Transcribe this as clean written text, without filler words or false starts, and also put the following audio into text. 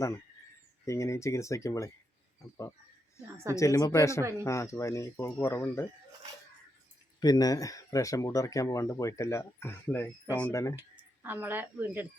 ഇങ്ങനെ ചികിത്സിക്കുമ്പോഴേ. അപ്പോൾ ചെല്ലുമ്പോൾ പ്രേഷൻ പനി ഇപ്പോൾ കുറവുണ്ട്. പിന്നെ റേഷൻ ബോർഡ് ഇറക്കാൻ പോകാണ്ട് പോയിട്ടില്ല അല്ലേ കൗണ്ടന്. നമ്മളെ വീടിന്റെ അടുത്ത്.